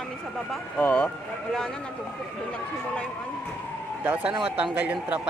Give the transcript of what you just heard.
Namin sa baba. Oo. Wala na, natumpok. Doon nagsimula yung ano. Dapat sana matanggal yung trapal.